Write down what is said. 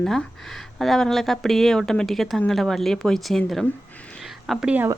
அது அவர்களுக்கு அப்படியே ஆட்டோமேட்டிக்காக தங்களோட வாட்டிலேயே போய் சேர்ந்துடும். அப்படி.